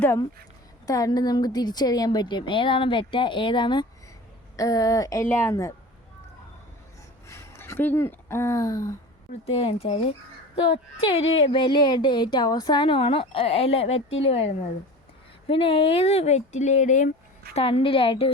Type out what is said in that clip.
തണ്ട് നമുക്ക് തിരിച്ചറിയാൻ പറ്റും, ഏതാണ് വെറ്റ ഏതാണ് ഇല എന്ന്. പിന്നെ പ്രത്യേകത വെച്ചാൽ ഇത് ഒറ്റ ഒരു വിലയായിട്ട് ഏറ്റവും അവസാനമാണ് ഇല വെറ്റില വരുന്നത്. പിന്നെ ഏത് വെറ്റിലയുടെയും തണ്ടിലായിട്ട്.